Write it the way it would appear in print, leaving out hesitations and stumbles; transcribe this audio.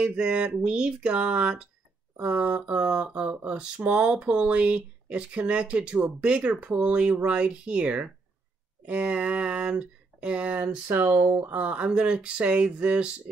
That we've got a small pulley. It's connected to a bigger pulley right here. And so I'm going to say this